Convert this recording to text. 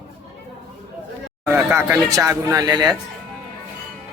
बघा, काकांनी चहा घेऊन आलेले आहेत.